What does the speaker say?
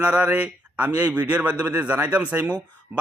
আপনারারে আমি এই ভিডিওর মাধ্যমে জানাইতাম চাইমু।